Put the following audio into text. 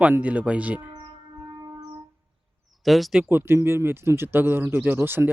पाणी दिलं पाहिजे, तरच ते कोथिंबीर मेथी तुमची तग धरून ठेवते. रोज संध्याकाळी.